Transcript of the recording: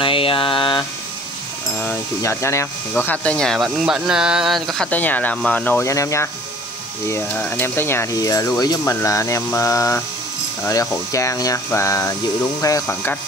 Nay chủ nhật nha anh em, thì có khách tới nhà, vẫn có khách tới nhà làm nồi nha anh em nha. Thì anh em tới nhà thì lưu ý giúp mình là anh em đeo khẩu trang nha và giữ đúng cái khoảng cách.